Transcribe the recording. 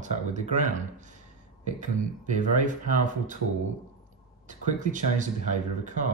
Contact with the ground. It can be a very powerful tool to quickly change the behaviour of a car.